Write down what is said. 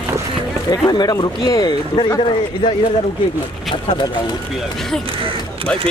एक minute madam रुकिए, इधर इधर इधर इधर इधर रुकिए एक मिनट। अच्छा बैकग्राउंड। भाई।